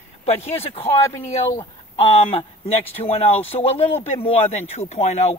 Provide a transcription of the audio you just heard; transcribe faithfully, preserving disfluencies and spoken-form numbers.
But here's a carbonyl um, next to an O, so a little bit more than two point oh.